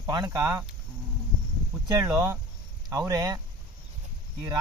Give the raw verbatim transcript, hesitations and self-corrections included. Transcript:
ಪಾಣಕ, ಹುಚ್ಚೆಳ್ಳು, ಅವರೆ ಈ.